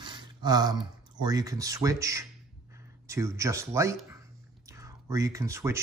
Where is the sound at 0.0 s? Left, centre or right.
Centre.